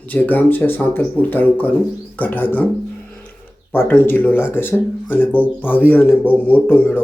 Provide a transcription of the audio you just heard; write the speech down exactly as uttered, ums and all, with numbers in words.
જે ગામ છે સાંતલપુર તાલુકાનું ગઢા ગામ, પાટણ જિલ્લો લાગે છે અને બહુ ભવ્ય અને બહુ મોટો મેળો.